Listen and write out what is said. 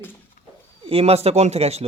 এই মাছটা কোন থেকে আসলো?